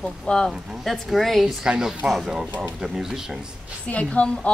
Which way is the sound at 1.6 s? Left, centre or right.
Centre.